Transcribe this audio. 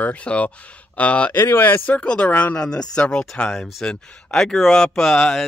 So anyway, I circled around on this several times, and I grew up